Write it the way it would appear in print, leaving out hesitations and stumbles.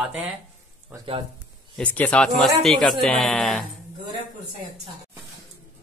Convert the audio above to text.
आते हैं, उसके बाद इसके साथ मस्ती करते हैं। गोरखपुर से अच्छा।